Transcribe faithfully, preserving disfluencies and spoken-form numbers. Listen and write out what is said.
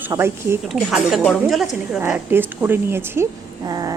সবাই খেয়ে খুব ভালো গরম জল আছে নাকি? টেস্ট করে নিয়েছি।